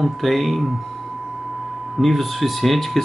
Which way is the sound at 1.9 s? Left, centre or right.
Centre.